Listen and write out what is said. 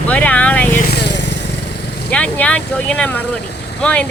ഒരാളെ എടുത്തത്. ഞാൻ ചോദിക്കുന്ന മറുപടി. മോ.